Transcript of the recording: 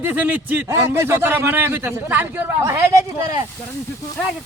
দিছে নিশ্চিত। আমি সতরা বানায় কইতাছে। আমি কি করব? হেডে দিছে রে।